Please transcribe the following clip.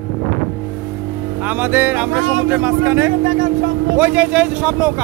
আমরা সমুদ্রের মাঝখানে, ওই যে সব নৌকা।